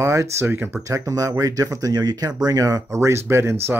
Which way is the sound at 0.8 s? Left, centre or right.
Right.